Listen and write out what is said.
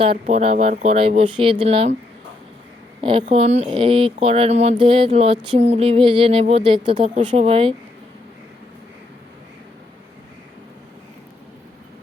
তারপর আবার কড়াই বসিয়ে দিলাম। এখন এই কড়াইয়ের মধ্যে লচ্ছিমগুলি ভেজে নেব। দেখতে থাকো সবাই।